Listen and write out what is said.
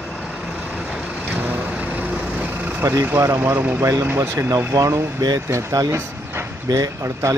ફરી એકવાર અમારો મોબાઈલ નંબર છે 99243248.